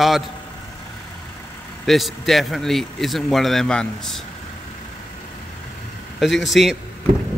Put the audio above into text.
This definitely isn't one of them vans. As you can see,